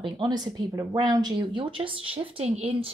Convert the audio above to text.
Being honest with people around you. You're just shifting into